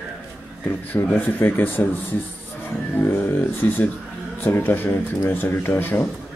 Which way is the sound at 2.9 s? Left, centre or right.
Left.